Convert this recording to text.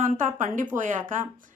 అంతా పండిపోయాక.